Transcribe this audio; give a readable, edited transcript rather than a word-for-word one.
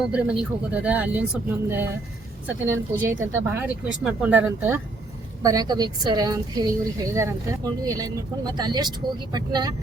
ಒಬ್ರ ಮನೆಗೆ ಹೋಗೋದದ. ಅಲ್ಲಿ ಒಂದು ಸ್ವಲ್ಪ ನಮ್ದು ಸತ್ಯನಾರಾಯಣ ಪೂಜೆ ಐತಂತ ಭಾಳ ರಿಕ್ವೆಸ್ಟ್ ಮಾಡ್ಕೊಂಡಾರಂತ, ಬರಾಕ ಬೇಕು ಸರ್ ಅಂತ ಹೇಳಿ ಇವ್ರಿಗೆ ಹೇಳಿದಾರಂತ. ಕೊಂಡು ಎಲ್ಲ ಇದು ಮಾಡ್ಕೊಂಡು ಮತ್ತೆ ಅಲ್ಲಿ ಎಷ್ಟು ಹೋಗಿ ಪಟ್ನ.